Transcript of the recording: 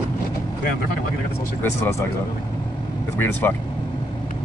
Damn, they're fucking lucky they got this whole shit. This is what I was talking about. It's weird as fuck.